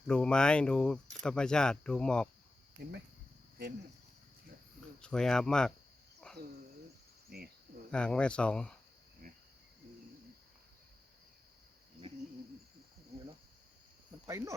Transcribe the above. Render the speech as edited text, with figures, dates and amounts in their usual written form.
ดูไม้ดูธรรมชาติดูหมอก เห็นไหม เห็น สวยงามมาก เออ นี่ อ่างแม่สอง เนาะมันไปโน่น